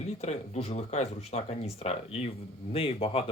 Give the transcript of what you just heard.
Дуже легка і зручна каністра. І в неї багато.